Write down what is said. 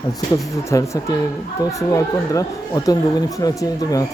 수컷에서 자리 찾기도 수월할 뿐더러 어떤 부분이 필요할지도 명확.